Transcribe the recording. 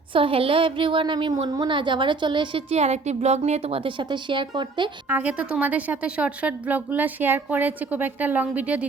So hello everyone, আমি মুনমুন, আজ আবারও চলে এসেছি আরেকটি ব্লগ নিয়ে তোমাদের সাথে শেয়ার করতে। আগে তো তোমাদের সাথে শর্ট শর্ট ব্লগগুলো শেয়ার করেছি, খুব একটা লং ভিডিও।